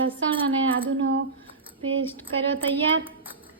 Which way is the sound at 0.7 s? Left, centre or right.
Right.